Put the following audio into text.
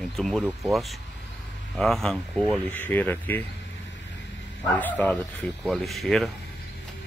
O muro e o poste. Arrancou a lixeira aqui. Olha o estado que ficou a lixeira.